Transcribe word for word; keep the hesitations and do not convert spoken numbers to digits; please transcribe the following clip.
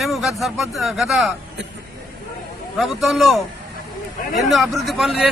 మేము గత సర్పంచ్ గత ప్రభుత్వంలో ఎన్నో అభివృద్ధి పనులు.